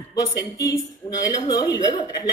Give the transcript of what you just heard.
Vos sentís uno de los dos y luego traslada.